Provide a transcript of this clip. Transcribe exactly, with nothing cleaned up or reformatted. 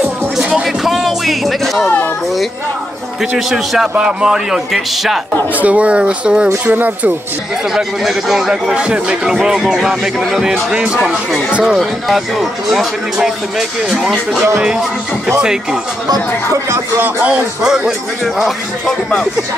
We smoking coma weed, nigga. Oh, my boy. Get your shit shot by Marty or get shot. What's the word? What's the word? What you been up to? Just a regular nigga doing regular shit, making the world go round, making a million dreams come true. So, I do. one fifty ways to make it and one fifty ways to take it. Cook out to our own burgers, nigga. What you talking about?